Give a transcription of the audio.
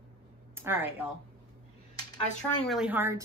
All right, y'all. I was trying really hard.